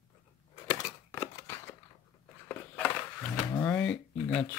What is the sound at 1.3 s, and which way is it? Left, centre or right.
Scissors, centre.